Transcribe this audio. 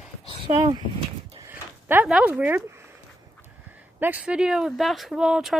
So, that was weird. Next video with basketball, try.